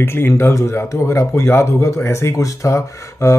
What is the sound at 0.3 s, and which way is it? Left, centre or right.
Speech, left.